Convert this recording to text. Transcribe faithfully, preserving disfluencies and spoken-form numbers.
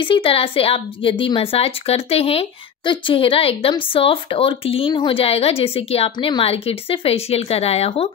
इसी तरह से आप यदि मसाज करते हैं तो चेहरा एकदम सॉफ्ट और क्लीन हो जाएगा, जैसे कि आपने मार्केट से फेशियल कराया हो।